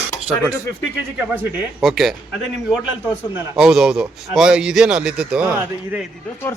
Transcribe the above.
Sir, ಇದು 50 KG capacity. ಅದೇ ನಿಮ್ಗೆ ಹೋಟ್ಲಲ್ಲಿ ತೋರಿಸಿದ್ನಲ್ಲ. ಹೌದು ಹೌದು, ಇದೇನಾ ಅಲ್ಲಿದ್ದದ್ದು? ಅದು ಇದೆ, ಇದ್ದಿದ್ದು. ತೋರಿಸಿ.